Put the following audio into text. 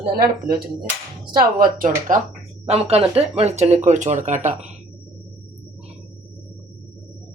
ഞാൻ അടുപ്പിൽ വെച്ചിട്ടുണ്ട്. സ്റ്റവ് വെച്ച് കൊടുക്കാം. നമുക്ക് എന്നിട്ട് വെളിച്ചെണ്ണയ്ക്ക് ഒഴിച്ചു കൊടുക്കാം കേട്ടോ.